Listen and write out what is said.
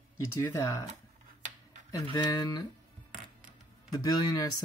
You do that. And then the billionaire.